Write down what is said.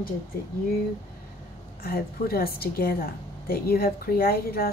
That you have put us together, that you have created us.